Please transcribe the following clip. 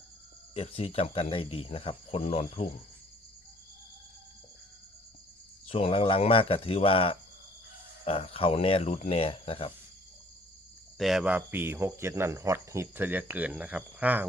FC จำกันได้ดีนะครับ คนนอนทุ่ง ช่วงหลังๆมากก็ถือว่า เข่าแน่รุดแน่นะครับ แต่ว่าปี 67 นั้นฮอตฮิตเหลือเกินนะครับ5